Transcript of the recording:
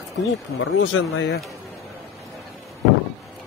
Клуб, мороженое.